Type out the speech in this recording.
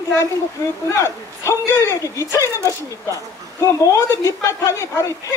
대한민국 교육부는 성교육에 이렇게 미쳐있는 것입니까? 그 모든 밑바탕이 바로 이.